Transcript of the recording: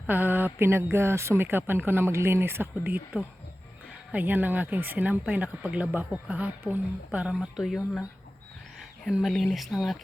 Pinagsumikapan ko na maglinis ako dito. Ayan ang aking sinampay. Nakapaglaba ko kahapon para matuyo na. Yan, malinis na ang aking